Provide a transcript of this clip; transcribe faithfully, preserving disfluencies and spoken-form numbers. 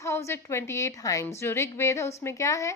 Thousand twenty eight hymns. जो ऋग्वेद है उसमें क्या है?